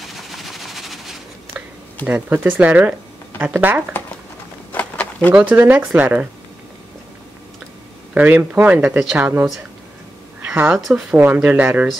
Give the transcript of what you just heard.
Then put this letter at the back and go to the next letter. Very important that the child knows how to form their letters.